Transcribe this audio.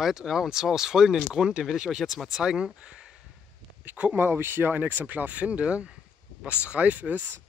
Ja, und zwar aus folgendem Grund, den werde ich euch jetzt mal zeigen. Ich gucke mal, ob ich hier ein Exemplar finde, was reif ist.